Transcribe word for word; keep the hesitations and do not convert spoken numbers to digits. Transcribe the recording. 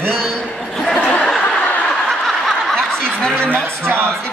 Actually, it's better than most jobs.